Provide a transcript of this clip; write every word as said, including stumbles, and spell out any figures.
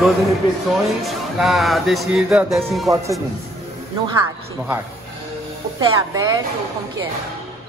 doze repetições na descida, desce em quatro segundos. No rack? No rack. O pé aberto, como que é?